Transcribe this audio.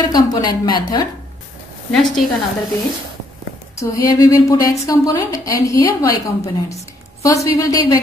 Component method. Let's take another page. So here we will put x component and here y components. First we will take